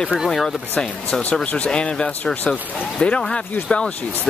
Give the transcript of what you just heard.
They frequently are the same, so servicers and investors, so they don't have huge balance sheets.